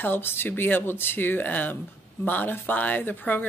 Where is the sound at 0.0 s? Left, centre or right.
Left.